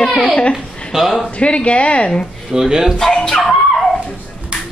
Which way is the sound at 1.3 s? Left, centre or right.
Left.